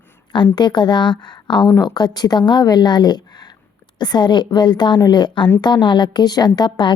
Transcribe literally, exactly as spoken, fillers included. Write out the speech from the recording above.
అంతే కదా? అవును, ఖచ్చితంగా వెళ్ళాలి. సరే వెళ్తానులే. అంతా నా లగేజ్ అంతా ప్యాక్.